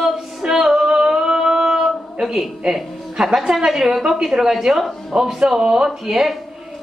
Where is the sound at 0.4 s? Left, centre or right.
Centre.